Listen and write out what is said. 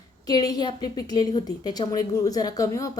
केळी ही आपली पिकलेली होती, त्याच्यामुळे गूळ जरा कमी वापर.